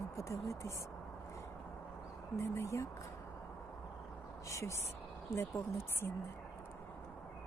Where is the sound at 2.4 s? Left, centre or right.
Left.